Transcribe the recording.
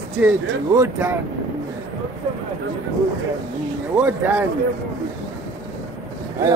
Steady, well done. Well done. Well done.